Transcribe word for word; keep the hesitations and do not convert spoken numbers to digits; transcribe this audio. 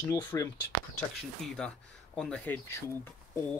No frame protection either on the head tube or